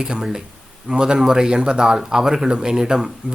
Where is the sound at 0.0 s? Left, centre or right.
Centre.